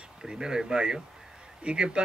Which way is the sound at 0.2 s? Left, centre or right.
Centre.